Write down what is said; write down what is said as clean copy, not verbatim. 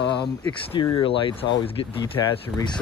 Exterior lights always get detached and reset.